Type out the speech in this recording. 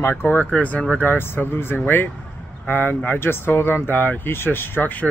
My coworkers in regards to losing weight, and I just told him that he should structure